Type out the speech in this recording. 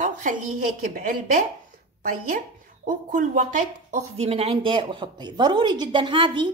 وخليه هيك بعلبة. طيب، وكل وقت اخذي من عنده وحطي. ضروري جدا هذه.